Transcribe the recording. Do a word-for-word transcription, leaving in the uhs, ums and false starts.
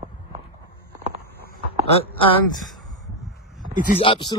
And, and it is absolutely.